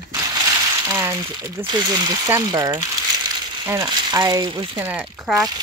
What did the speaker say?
And this is in December, and I was gonna crack